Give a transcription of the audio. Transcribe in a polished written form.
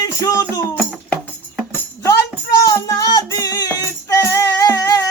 শুধু যন্ত্রণা দিতে।